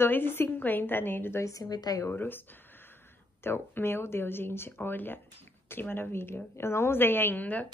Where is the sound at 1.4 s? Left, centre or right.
Left.